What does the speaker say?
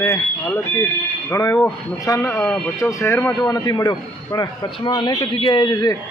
હાલાકી ઘણો એવો નુકસાન ભચાઉ શહેરમાં જોવા નથી મળ્યો, પણ કચ્છમાં અનેક જગ્યાએ જે છે.